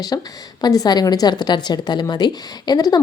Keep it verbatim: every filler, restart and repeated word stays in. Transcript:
ശേഷം പഞ്ചസാരയും കൂടി ചേർത്തിട്ട് അരച്ചെടുത്താലും മതി. എന്നിട്ട്.